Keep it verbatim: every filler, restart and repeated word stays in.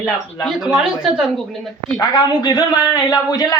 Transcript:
એ ખવાડે જ છે તને કોકને નક્કી. કાકા, હું કીધું ને મારે નહીં લાવવું છે.